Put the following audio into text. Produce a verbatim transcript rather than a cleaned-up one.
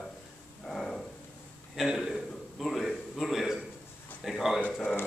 uh, Hinduism, Buddhism. They call it uh,